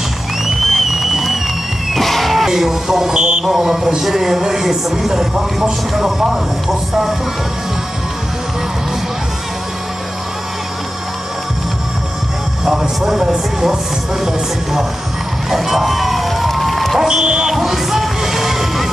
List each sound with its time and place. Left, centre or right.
0.5 s music: centre
2.5 s speech: centre
3.4 s speech: centre
12.6 s speech: centre
15.5 s music: centre
17.0 s speech: centre
17.6 s music: centre